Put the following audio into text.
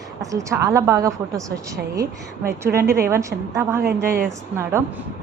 అసలు చాలా బాగా ఫొటోస్ వచ్చాయి. మరి చూడండి రేవంశ్ ఎంత బాగా ఎంజాయ్ చేస్తున్నాడో.